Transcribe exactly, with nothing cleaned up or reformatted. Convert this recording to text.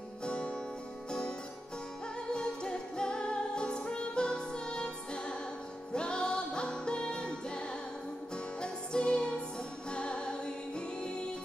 I looked at clouds from both sides now, from up and down, and still somehow it's.